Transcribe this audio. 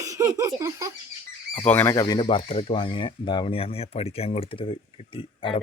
അപ്പോൾ അങ്ങനെ കവിന്റെ ബർത്ത്ഡേക്ക് വാങ്ങിയ ധാവണിയാണ് ഞാൻ പഠിക്കാൻ കൊടുത്തിട്ടത് കിട്ടി അവിടെ.